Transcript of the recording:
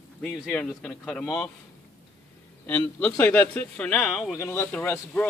Leaves here, I'm just going to cut them off. And looks like that's it for now. We're going to let the rest grow.